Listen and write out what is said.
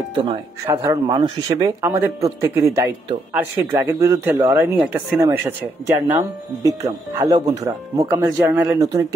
নয়, সাধারণ মানুষ হিসেবে আমাদের প্রত্যেকেরই দায়িত্ব। আর সেই ড্রাগের বিরুদ্ধে লড়াই নিয়ে একটা সিনেমা এসেছে যার নাম বিক্রম। হ্যালো বন্ধুরা, মোকামেল জার্নালের নতুন একটি